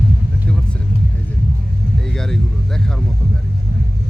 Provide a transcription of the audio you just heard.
দেখতে পাচ্ছেন এই যে এই গাড়িগুলো দেখার মতো গাড়ি।